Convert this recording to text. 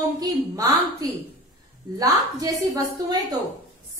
की मांग थी। लाख जैसी वस्तुएं तो।